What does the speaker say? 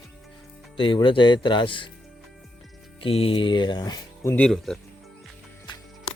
तर एवढंच आहे त्रास की उंदीर होतात.